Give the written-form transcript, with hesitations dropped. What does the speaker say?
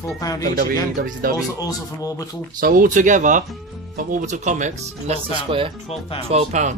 £4 each WWE, again. WCW. Also from Orbital. So all together, from Orbital Comics in Leicester Square, £12. £12.